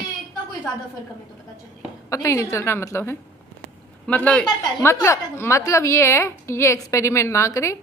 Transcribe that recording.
इतना कोई ज्यादा फर्क हमें तो पता चल नहीं रहा। पता ही नहीं चल रहा, मतलब है, मतलब ये है कि ये एक्सपेरिमेंट ना करें।